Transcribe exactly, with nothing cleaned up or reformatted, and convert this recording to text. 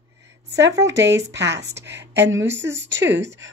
Several days passed, and Moose's Tooth